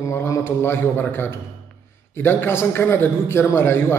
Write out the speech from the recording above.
Wa rahmatullahi wa barakatuh. Idan ka san kana da dukiyar marayu a